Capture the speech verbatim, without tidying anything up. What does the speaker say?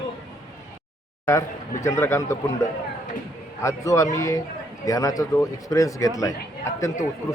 नमस्कार, मी चंद्रकांत पुंड. आज जो आम्ही ध्यानाचा जो एक्सपिरियन्स घेतला आहे, अत्यंत उत्कृष्ट.